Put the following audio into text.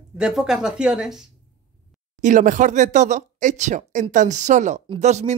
De pocas raciones. Y lo mejor de todo, hecho en tan solo 2 minutos.